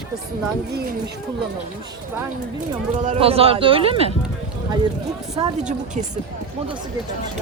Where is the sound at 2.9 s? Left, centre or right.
Right.